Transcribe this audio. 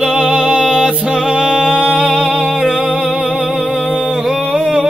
არა.